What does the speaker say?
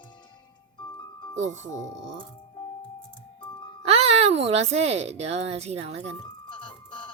โอ้โห หมวกลาเซ่ เดี๋ยวทีหลังแล้วกัน